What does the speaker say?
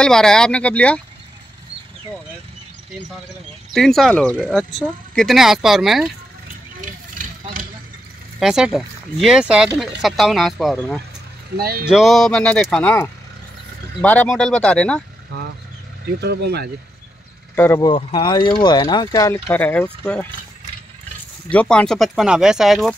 12 है, आपने कब लिया? तो हो गए 3 साल के लगभग। 3 साल हो गए। अच्छा, कितने हार्स पावर में है? 65 है। ये शायद 57 हार्स पावर में है। नहीं, जो मैंने देखा ना, 12 मॉडल बता रहे ना। हाँ, ये टर्बो में है जी। टर्बो, हाँ ये वो है ना, क्या लिखा रहा है उस पर, जो 555 आवे शायद वो।